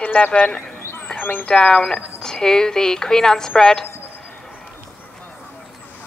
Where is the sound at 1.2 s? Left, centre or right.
Left.